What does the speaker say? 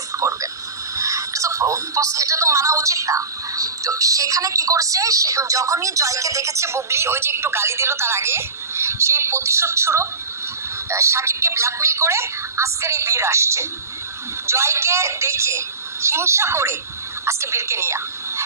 করবেন? এটা তো মানা উচিত না। তো সেখানে কি করছে, যখনই জয়কে দেখেছে বুবলি, ওই যে একটু গালি দিল তার আগে, সেই প্রতিশোধ স্বরূপ সাকিবকে ব্ল্যাকমেইল করে আজকের এই বীর আসছে। জয়কে দেখে হিংসা করে আজকে বীরকে নিয়ে।